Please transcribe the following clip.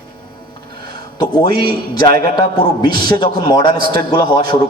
তো ওই জায়গাটা পুরো বিশ্বে যখন মডার্ন স্টেটগুলো হওয়া শুরু।